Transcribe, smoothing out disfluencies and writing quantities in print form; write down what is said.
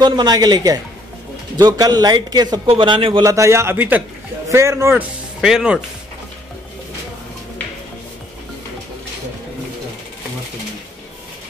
कौन बना के लेके आए जो कल लाइट के सबको बनाने बोला था, या अभी तक? Fair notes, fair notes.